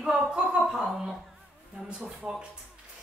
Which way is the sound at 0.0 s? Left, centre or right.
Centre.